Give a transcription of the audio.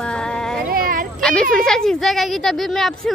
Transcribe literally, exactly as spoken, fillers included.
अभी फिर से झिकझैक आएगी तभी मैं आपसे।